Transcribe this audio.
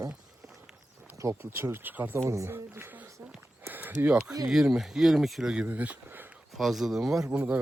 Toplu çıkartamadım da. Yok, 20 kilo gibi bir fazlalığım var. Bunu da